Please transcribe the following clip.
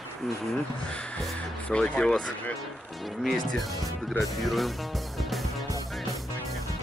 Угу. Давайте я вас вместе сфотографируем.